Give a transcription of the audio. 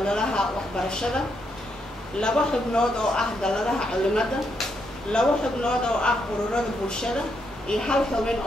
Dalladaha waxbarashada, laba xubnood oo ah dalladaha culimada, laba xubnood oo ah ururada bulshada iyo hal xubin.